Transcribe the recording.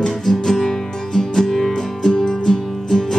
(no speech)